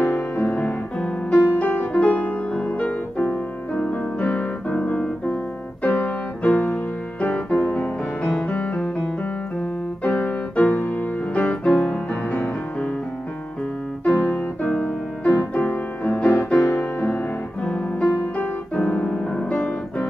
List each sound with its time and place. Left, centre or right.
0.0 s music: left
0.9 s music: centre
1.5 s music: left; by 9.1 s centre
10.0 s music: left
10.9 s piano: left
11.7 s music: centre
14.2 s music: left
18.1 s piano: left